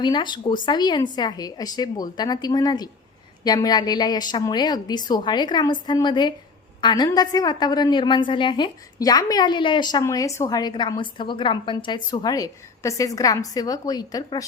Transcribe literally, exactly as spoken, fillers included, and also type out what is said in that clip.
अविनाश गोसावी यांचे आहे, असे बोलताना ती म्हणाली. या मिळालेल्या यशामुळे अगदी सोहाळे ग्रामस्थांमध्ये आनंदाचे वातावरण निर्माण झाले आहे. या मिळालेल्या यशामुळे सोहाळे ग्रामस्थ व ग्रामपंचायत सोहाळे तसेच ग्रामसेवक व इतर प्रशासक.